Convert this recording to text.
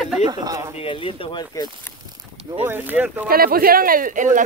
Miguelito fue el que... No, es cierto. Que le pusieron el